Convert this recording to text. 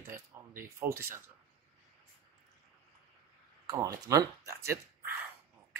Test on the faulty sensor. Come on, little man. That's it. Okay.